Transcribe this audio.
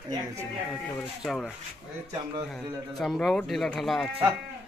একেবারে চওড়া, চামড়াও ঢিলা ঢালা আছে।